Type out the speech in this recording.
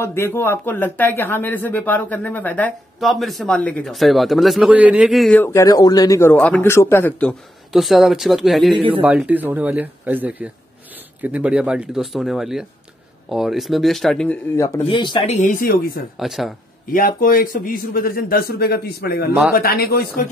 देखो, आपको लगता है कि हाँ मेरे से व्यापार करने में फायदा है तो आप मेरे से माल लेके जाओ। सही बात है, मतलब इसमें कोई ये नहीं है कि ये कह रहे हैं ऑनलाइन ही करो, आप इनके शॉप पे आ सकते हो, तो उससे ज्यादा अच्छी बात कोई है नहीं। बाल्टी होने वाली है गाइस, देखिए कितनी बढ़िया बाल्टी दोस्तों होने वाली है। और इसमें भी स्टार्टिंग अपने ये स्टार्टिंग यहीं से होगी सर। अच्छा, ये आपको 120 रुपए दर्जन, 10 रुपए का पीस पड़ेगा। लोग बताने को इसको।